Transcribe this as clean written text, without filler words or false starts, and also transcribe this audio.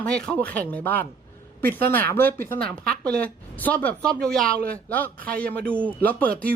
ให้เขาแข่งในบ้าน ปิดสนามเลย ปิดสนามพักไปเลย ซ่อมแบบซ่อมยาวๆเลย แล้วใครจะมาดูแล้วเปิดที